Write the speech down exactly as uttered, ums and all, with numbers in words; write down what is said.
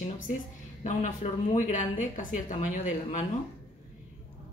Echinopsis da una flor muy grande, casi del tamaño de la mano.